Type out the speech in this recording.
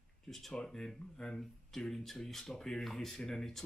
Just tightening and do it until you stop hearing hissing and it's